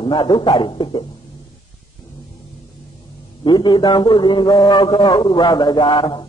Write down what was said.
ငါဒုက္ခတွေဖြစ်ခဲ့။ ပီတိသမ္ဗောဇ္ဈင်္ဂေါ ခေါ ဥပါသကာ။